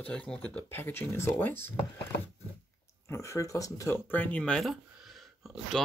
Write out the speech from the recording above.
Taking a look at the packaging as always. 3 Plus Mattel, brand new Mater.